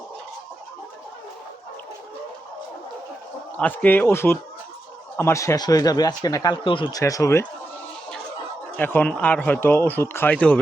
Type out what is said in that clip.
আজকে ওষুধ আমার শেষ হয়ে যাবে, আজকে না কালকে ওষুধ শেষ হবে। এখন আর হয়তো ওষুধ খাওয়াইতে হবে।